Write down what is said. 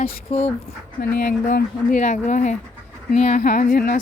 খুব মানে একদম অধীর আগ্রহে নিয়ে খাওয়ার জন্য।